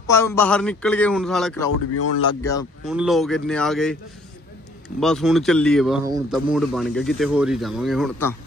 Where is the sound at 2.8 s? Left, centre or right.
Centre.